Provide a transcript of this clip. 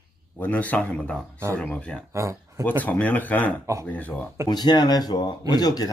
我能上什么当，受什么骗？我聪明的很，我跟你说，目前来说，我就给他。